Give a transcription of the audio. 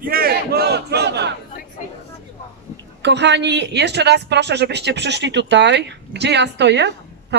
Zjednoczona! Kochani, jeszcze raz proszę, żebyście przyszli tutaj. Gdzie ja stoję?